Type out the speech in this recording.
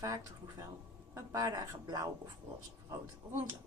Vaak toch nog wel een paar dagen blauw of roze of rood rondlopen.